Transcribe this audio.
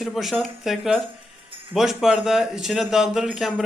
Boşalt tekrar. Boş bardağı içine daldırırken.